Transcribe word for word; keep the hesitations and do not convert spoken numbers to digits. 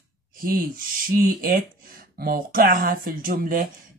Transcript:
he، she، it، موقعها في الجملة.